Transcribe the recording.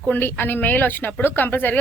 అని మెయిల్ వచ్చినప్పుడు కంపల్సరీగా.